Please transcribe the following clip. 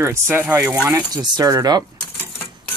It's set how you want it to start it up.